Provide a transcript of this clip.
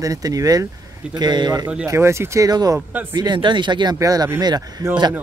En este nivel que vos decís, che, loco, vienen entrando y ya quieran pegar a la primera. No, o sea, no.